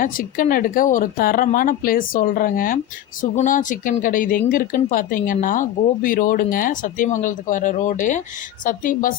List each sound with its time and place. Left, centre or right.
0.0 s speech: left